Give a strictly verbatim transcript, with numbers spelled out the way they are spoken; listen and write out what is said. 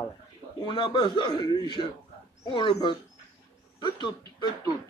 Una persona dice uno per, per tutti, per tutti.